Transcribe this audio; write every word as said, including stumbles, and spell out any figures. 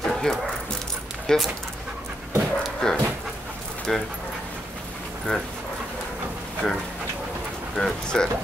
Heel. Heel. Good. Good. Good. Good. Good. Sit.